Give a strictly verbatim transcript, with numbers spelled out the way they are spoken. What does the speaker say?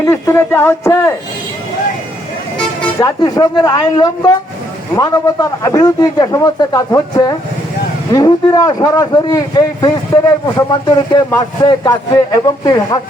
ফিলিস্তিনে যা হচ্ছে জাতিসংঘের আইন লঙ্ঘন, মানবতার বিরোধী যে সমস্ত কাজ হচ্ছে, ইহুদিরা সরাসরি এই ফিলিস্তিনের মুসলমানদেরকে মারছে, কাটছে এবং।